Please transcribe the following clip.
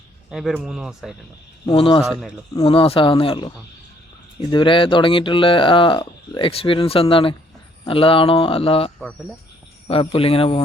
ഞാനിപ്പോൾ ഒരു 3 മാസമായിട്ടുണ്ട്. 3 മാസം. ആവുന്നേ ഉള്ളൂ. 3 മാസം ആവുന്നേ ഉള്ളൂ. ഇതുവരെ തുടങ്ങിയിട്ടുള്ള ആ എക്സ്പീരിയൻസ് എന്താണ്? നല്ലതാണോ അല്ല? കുഴപ്പമില്ല. കുഴപ്പമില്ല, ഇങ്ങനെ പോകുന്നു.